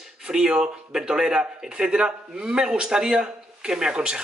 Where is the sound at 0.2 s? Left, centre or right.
Centre.